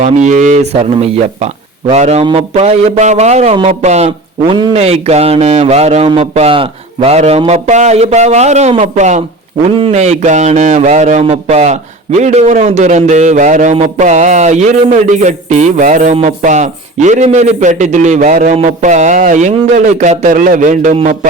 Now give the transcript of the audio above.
சுவாமியே சரணமையப்பா. வாரோமப்பா ஐயப்பா வாரோமப்பா, உன்னை காண வாரோமப்பா. வாரோமப்பா ஐயப்பா வாரோமப்பா, உன்னை காண வாரோமப்பா. வீடு உரம் துறந்து வாரோமப்பா, இருமடி கட்டி வாரோமப்பா, எருமேலி பேட்டை துள்ளி வாரோமப்பா, எங்களை காத்தருள வேண்டும் அப்பா.